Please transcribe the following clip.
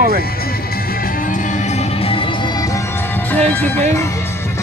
Already. Change it, baby.